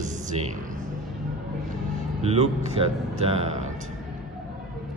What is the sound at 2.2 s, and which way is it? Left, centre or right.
Speech, centre.